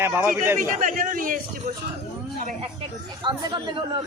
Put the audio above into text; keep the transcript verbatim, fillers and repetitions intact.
হ্যাঁ, বাবা পিঠা। পিঠে ব্যাটারও নিয়ে এসেছি, বসুন। অর্ধেক অর্ধেক হলো।